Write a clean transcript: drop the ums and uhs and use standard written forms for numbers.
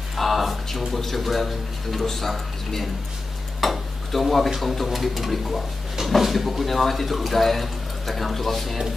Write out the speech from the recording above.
A k čemu potřebujeme ten rozsah změn? K tomu, abychom to mohli publikovat. Protože pokud nemáme tyto údaje, tak nám to vlastně